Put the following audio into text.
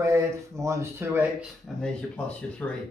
Squared minus 2x, and there's your plus your 3.